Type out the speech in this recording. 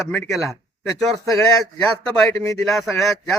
Submit केला. त्याच्यावर सगळ्यात जास्त बाईट मी दिला, सगळ्यात जास्त.